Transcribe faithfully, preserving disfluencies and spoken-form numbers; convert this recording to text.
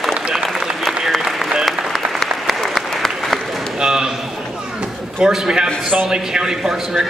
We'll definitely be hearing from them. Um, of course, we have the Salt Lake County Parks and